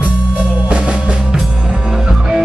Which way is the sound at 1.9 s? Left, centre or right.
Centre.